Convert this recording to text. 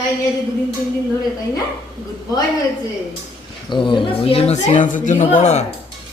নিয়েছে দুদিন তিন দিন ধরে, তাই না? গুড বয় হয়েছে। ও, ওই জন্য শ্রেয়াংশের জন্য বড়া।